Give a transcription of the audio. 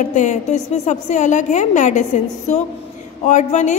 करते हैं। तो इसमें सबसे अलग है medicine. So odd one.